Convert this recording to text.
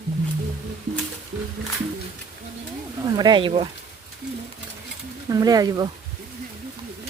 ยังไม่ได้อยู่บ่ ยังไม่ได้อยู่บ่